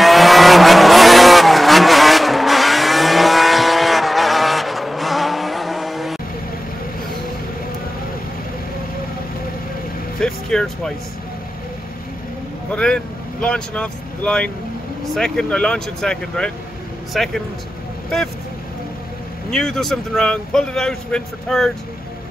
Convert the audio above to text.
Fifth gear twice. Put it in, launching off the line, second, I launched in second, right? Second, fifth. Knew there was something wrong, pulled it out, went for third.